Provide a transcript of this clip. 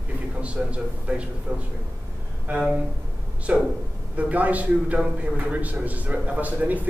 If your concerns are based with filtering. So the guys who don't peer with the root servers, have I said anything?